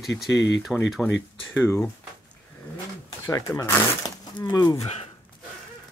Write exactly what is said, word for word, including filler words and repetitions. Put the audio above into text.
T T twenty twenty-two. In fact, I'm gonna move.